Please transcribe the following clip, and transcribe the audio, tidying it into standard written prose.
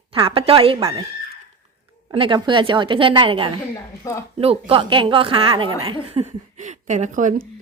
ถาป้าจ้อยอีกบัดเลย อันนั้นก็เพื่อจะออกจากเพื่อนได้เลยกัน ลูกเกาะแก่งเกาะขาอะไรกันนะ แต่ละคน